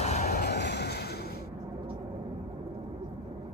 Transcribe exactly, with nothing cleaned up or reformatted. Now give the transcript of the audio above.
(no speech)